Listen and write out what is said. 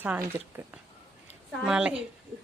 சாஞ்சிருக்கு மலை.